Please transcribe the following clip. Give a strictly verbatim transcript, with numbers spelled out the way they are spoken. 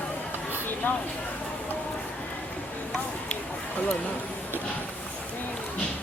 อร่อยมาก